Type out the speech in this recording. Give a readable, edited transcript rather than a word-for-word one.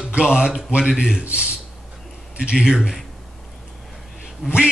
God what it is. Did you hear me? We